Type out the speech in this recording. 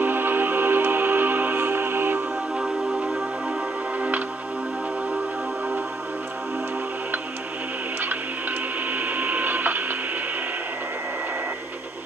(no speech)